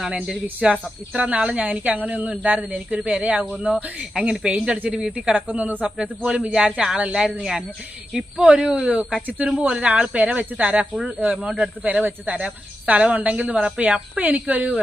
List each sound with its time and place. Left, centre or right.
0.1 s a man's voice: centre
5.5 s speech: right
5.8 s a man's voice: centre
7.0 s a man's voice: right
11.3 s a man's voice: centre
11.8 s speech: right